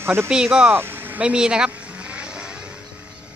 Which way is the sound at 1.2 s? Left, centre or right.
Centre.